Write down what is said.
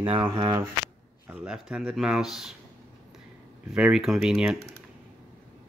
Now have a left-handed mouse, very convenient.